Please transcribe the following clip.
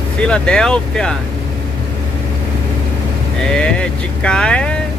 Filadélfia. É, de cá é.